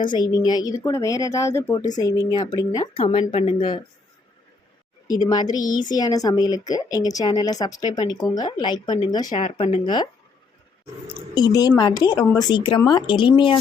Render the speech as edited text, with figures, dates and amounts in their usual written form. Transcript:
செய்வீங்க, இது கூட வேறு ஏதாவது போட்டு செய்வீங்க அப்படின்னா கமெண்ட் பண்ணுங்கள். இது மாதிரி ஈஸியான சமையலுக்கு எங்கள் சேனலை சப்ஸ்கிரைப் பண்ணிக்கோங்க, லைக் பண்ணுங்கள், ஷேர் பண்ணுங்கள். இதே மாதிரி ரொம்ப சீக்கிரமாக எளிமையாக.